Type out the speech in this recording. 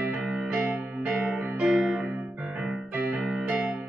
(no speech)